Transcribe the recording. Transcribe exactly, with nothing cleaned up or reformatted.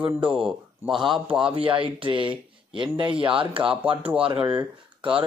உண்டோ? மகா பாவியாயிற்றே, என்னை யார் காப்பாற்றுவார்கள்?